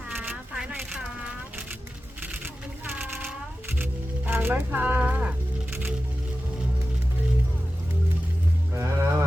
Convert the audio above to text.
ซ้ายหน่อยค่ะ ขอบคุณค่ะ กลางด้วยค่ะ มานะ